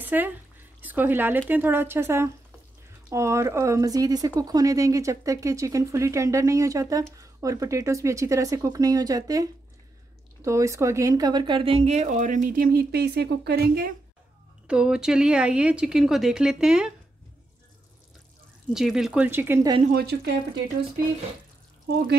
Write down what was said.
से इसको हिला लेते हैं थोड़ा अच्छा सा और मज़ीद इसे कुक होने देंगे जब तक कि chicken fully tender नहीं हो जाता और पोटैटोज़ भी अच्छी तरह से कुक नहीं हो जाते। तो इसको अगेन कवर कर देंगे और मीडियम हीट पे इसे कुक करेंगे। तो चलिए आइए चिकन को देख लेते हैं। जी बिल्कुल चिकन डन हो चुका है, पोटैटोज़ भी हो गए।